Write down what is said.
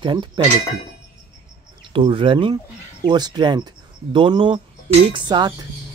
Strength पहले थी। तो रनिंग और स्ट्रेंथ दोनों एक साथ।